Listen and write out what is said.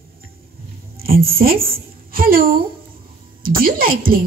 And says, "Hello, do you like playing